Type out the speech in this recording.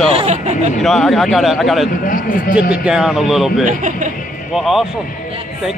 So, you know, I gotta dip it down a little bit. Well, awesome. Yes. Thank